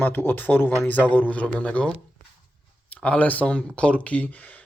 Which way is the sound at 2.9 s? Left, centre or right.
Left.